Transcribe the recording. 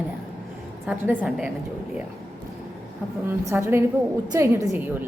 Saturday Sunday ആണ് ജോലിയാണ്. അപ്പം സാറ്റർഡേ ഇനിയിപ്പോൾ ഉച്ച കഴിഞ്ഞിട്ട് ചെയ്യൂല.